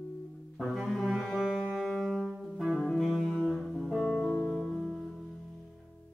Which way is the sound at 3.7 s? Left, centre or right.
Centre.